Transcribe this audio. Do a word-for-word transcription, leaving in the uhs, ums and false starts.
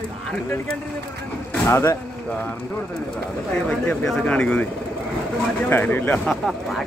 അതെ, കറണ്ട് കൊടുത്തത് അതൊക്കെ വലിയ അഭ്യാസം കാണിക്കുന്നേ കാര്യമില്ല.